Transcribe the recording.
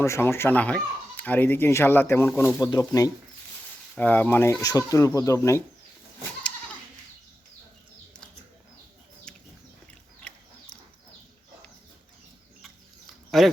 সমস্যা না হয়। আর এদিকে ইনশাল্লাহ তেমন কোনো উপদ্রব নেই, মানে শত্রুর উপদ্রব নেই। আরে।